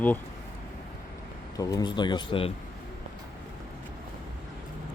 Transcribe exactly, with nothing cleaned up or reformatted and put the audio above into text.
Bu. Tavuğumuzu da gösterelim.